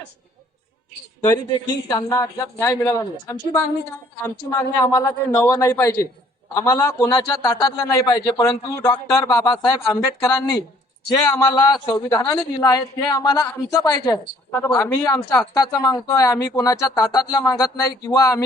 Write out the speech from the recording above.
तरी देखील त्यांना अद्याप न्याय मिळाला नाही. आमची मागणी काय? आमची मागणी आम्हाला काही नवं नाही पाहिजे, आम्हाला कोणाच्या ताटातलं नाही पाहिजे, परंतु डॉक्टर बाबासाहेब आंबेडकरांनी जे आम्हाला संविधानाने दिलं आहे ते आम्हाला आमचं पाहिजे. आम्ही आमच्या हक्काचं मागतोय, आम्ही कोणाच्या ताटातलं मागत नाही किंवा आम्ही.